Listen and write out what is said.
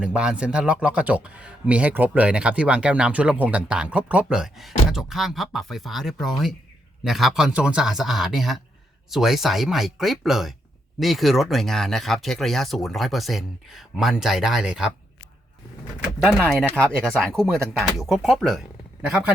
หนึ่งบานเซ็นทรัลล็อกล็อกกระจกมีให้ครบเลยนะครับที่วางแก้วน้ำชุดลำโพงต่างๆ ครบๆเลย กระจกข้างพับปรับไฟฟ้าเรียบร้อยนะครับคอนโซลสะอาดสะอาดนี่ฮะ สวยใสใหม่กริบเลย นี่คือรถหน่วยงานนะครับ เช็คระยะศูนย์100%มั่นใจได้เลยครับ ด้านในนะครับ เอกสารคู่มือต่างๆ อยู่ครบๆเลยนะครับคัน